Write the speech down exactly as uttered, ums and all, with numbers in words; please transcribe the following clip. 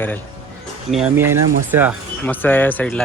करेल. आणि आम्ही आहे ना मस्त मस्त या साईडला.